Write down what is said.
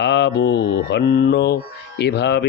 ভাবো হন্য এভাবে।